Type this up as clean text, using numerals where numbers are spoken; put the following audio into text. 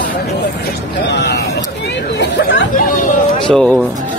So,